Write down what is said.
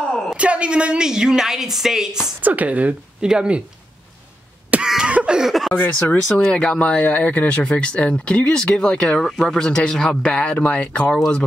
Doesn't even live in the United States. It's okay, dude. You got me. Okay, so recently I got my air conditioner fixed, and can you just give like a representation of how bad my car was